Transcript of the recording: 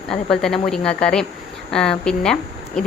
അതേപോലെ തന്നെ മുരിങ്ങക്കറിയും പിന്നെ.